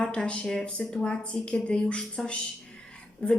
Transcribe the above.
Się w sytuacji, kiedy już coś